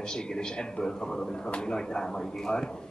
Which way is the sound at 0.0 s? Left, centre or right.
Centre.